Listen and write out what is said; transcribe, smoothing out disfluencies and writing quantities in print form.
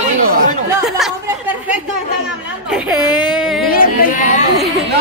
Los hombres perfectos están hablando.